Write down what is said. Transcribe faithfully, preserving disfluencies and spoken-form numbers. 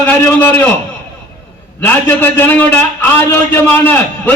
കാര്യമെന്നറിയോ? രാജ്യത്തെ ജനങ്ങളുടെ ആരോഗ്യമാണ്.